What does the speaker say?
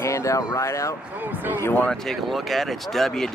Handout right out. If you want to take a look at it, it's